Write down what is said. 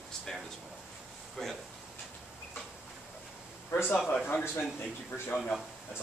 Expand as well. Go ahead. First off, Congressman, thank you for showing up. That's